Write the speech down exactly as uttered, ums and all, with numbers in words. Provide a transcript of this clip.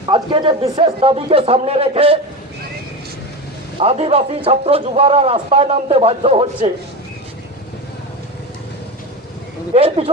আজকে যে বিশেষ দাবিকে সামনে রেখে আদিবাসী ছাত্র যুবারা রাস্তায় নামতে বাধ্য হচ্ছে, এর পিছনে।